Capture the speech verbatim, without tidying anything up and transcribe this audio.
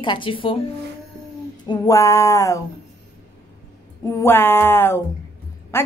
Kachifo. Wow. Wow.